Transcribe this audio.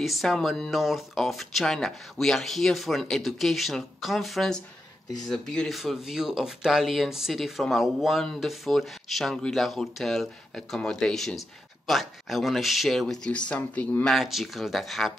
Somewhere north of China. We are here for an educational conference. This is a beautiful view of Dalian City from our wonderful Shangri-La Hotel accommodations. But I want to share with you something magical that happened.